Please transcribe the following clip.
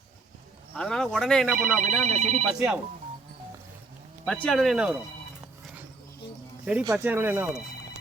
அதனால உடனே என்ன பண்ணும் அப்படின்னா அந்த செடி பச்சையாகும். பச்சையானோடனே என்ன வரும்? செடி பச்சையானோடனே என்ன வரும்?